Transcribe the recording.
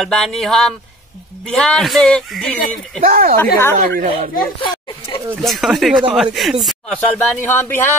बानी हम बिहार से दिल्ली। असल बानी हम बिहार।